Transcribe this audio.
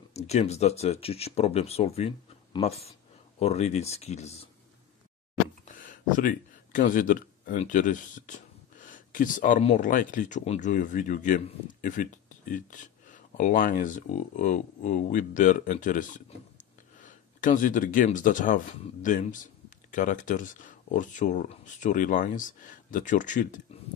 Games that teach problem solving, math, or reading skills. 3. Consider interests. Kids are more likely to enjoy a video game if it aligns with their interests. Consider games that have themes, characters, or storylines that your child